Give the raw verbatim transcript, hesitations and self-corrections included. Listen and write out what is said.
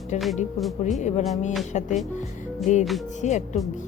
এটা রেডি পুরোপুরি। এবার আমি এর সাথে দিয়ে দিচ্ছি একটু ঘি।